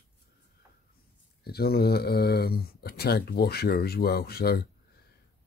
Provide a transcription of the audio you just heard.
It's on a tagged washer as well, so.